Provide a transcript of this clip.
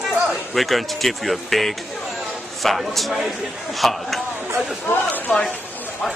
We're going to give you a big, fat hug.